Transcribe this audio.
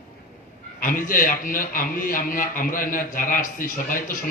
আমি যে আপনার আমি আমরা আমরা না যারা আসছি সবাই তো।